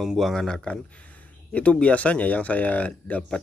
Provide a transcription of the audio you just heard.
Membuang anakan. Itu biasanya yang saya dapat.